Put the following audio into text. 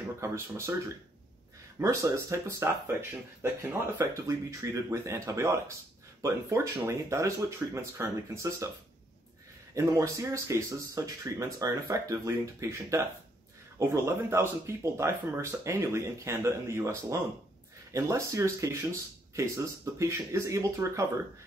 Recovers from a surgery. MRSA is a type of staph infection that cannot effectively be treated with antibiotics, but unfortunately, that is what treatments currently consist of. In the more serious cases, such treatments are ineffective, leading to patient death. Over 11,000 people die from MRSA annually in Canada and the US alone. In less serious cases, the patient is able to recover,